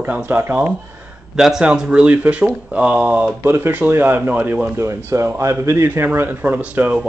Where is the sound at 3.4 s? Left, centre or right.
Right.